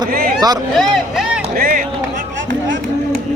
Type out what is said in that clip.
Sir.